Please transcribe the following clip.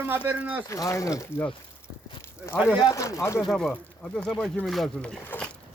Haberin olsun. Aynen yaz. Hadi Adesaba. Adesaba kimin söyle.